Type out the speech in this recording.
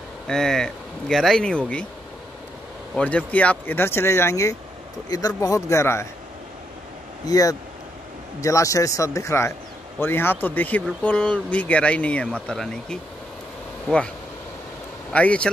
गहराई नहीं होगी। और जबकि आप इधर चले जाएंगे तो इधर बहुत गहरा है, ये जलाशय सा दिख रहा है। और यहाँ तो देखिए बिल्कुल भी गहराई नहीं है माता रानी की। वाह, आइए चल।